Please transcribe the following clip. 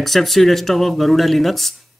XFCE desktop of Garuda Linux.